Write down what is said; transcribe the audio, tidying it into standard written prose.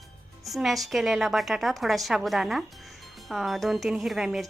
Smash केलेला बटाटा, थोडा साबुदाणा, 2-3 हिरव्या मिरच्या.